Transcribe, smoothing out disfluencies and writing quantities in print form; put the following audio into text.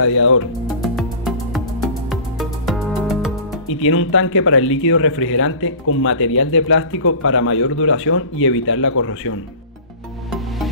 Radiador. Y tiene un tanque para el líquido refrigerante con material de plástico para mayor duración y evitar la corrosión.